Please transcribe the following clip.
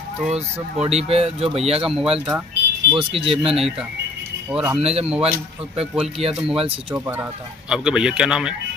तो उस बॉडी पे जो भैया का मोबाइल था वो उसकी जेब में नहीं था और हमने जब मोबाइल पे कॉल किया तो mobile switch off आ रहा था। आपके भैया क्या नाम है?